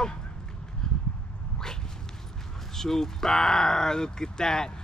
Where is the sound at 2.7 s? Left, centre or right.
Centre.